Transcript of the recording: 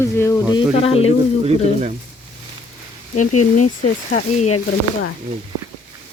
যে ওডি তারা হলে উপরে এমপি নিচে এই একবার মোড়া।